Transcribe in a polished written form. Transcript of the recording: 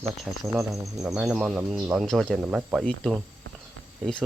Npaj tshais tsuag noj ntawm maib no mas los ntsuag ces ntawm maib pom ib tug, ib xub.